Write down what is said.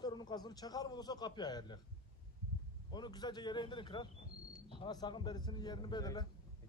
Onun gazını çakarım, ondan sonra kapıyı ayarlayalım. Onu güzelce yere indirin kral. Ana sakın derisinin yerini belirle.